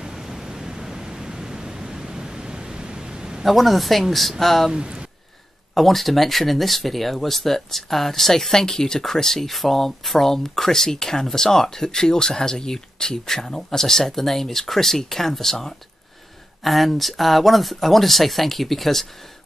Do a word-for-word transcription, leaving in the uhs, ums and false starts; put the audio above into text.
Now, one of the things um, I wanted to mention in this video was that uh, to say thank you to Chrissy from, from Chrissy Canvas Art. She also has a YouTube channel. As I said, the name is Chrissy Canvas Art. And uh, one of the, I wanted to say thank you because